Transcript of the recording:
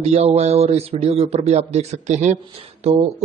दिया हुआ है और इस वीडियो के ऊपर भी आप देख सकते हैं। तो।